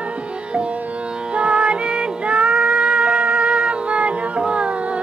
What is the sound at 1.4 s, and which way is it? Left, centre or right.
Music, centre.